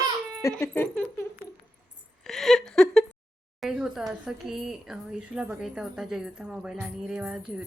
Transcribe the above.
होतं असं की इशूला बघायचा होता जयूचा मोबाईल आणि रेवा जयू.